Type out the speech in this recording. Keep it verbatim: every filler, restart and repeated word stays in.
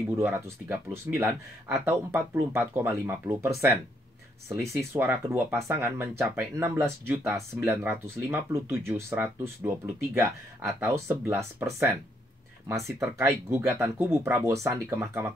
Dua ratus tiga puluh sembilan atau empat puluh empat koma lima puluh persen. Selisih suara kedua pasangan mencapai enam belas juta sembilan ratus lima puluh tujuh ribu seratus dua puluh tiga atau sebelas persen. Masih terkait gugatan kubu Prabowo Sandi ke Mahkamah